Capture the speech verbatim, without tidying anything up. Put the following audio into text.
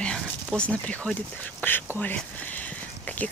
Поздно приходят к школе. Каких